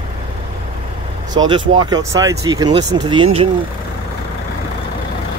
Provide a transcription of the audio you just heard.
So I'll just walk outside so you can listen to the engine.